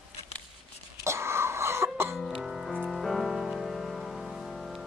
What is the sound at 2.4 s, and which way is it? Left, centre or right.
Music, centre.